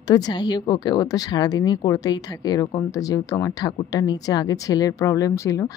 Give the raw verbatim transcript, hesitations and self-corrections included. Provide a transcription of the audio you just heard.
তো যাই হোক, ওকে ও তো সারাদিনই করতেই থাকে এরকম। তো যেহেতু আমার ঠাকুরটা নিচে, আগে ছেলের প্রবলেম ছিল।